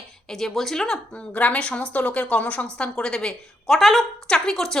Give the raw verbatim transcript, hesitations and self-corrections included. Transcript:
এই যে বলছিল না, গ্রামের সমস্ত লোকের কর্মসংস্থান করে দেবে, কটা লোক চাকরি করছে?